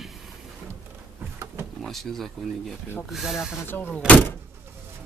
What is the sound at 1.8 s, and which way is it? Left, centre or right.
Speech, centre.